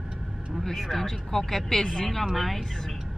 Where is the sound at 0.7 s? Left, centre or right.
Centre.